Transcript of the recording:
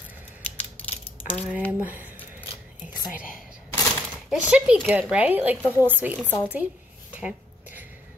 I'm excited. It should be good, right? Like the whole sweet and salty. Okay.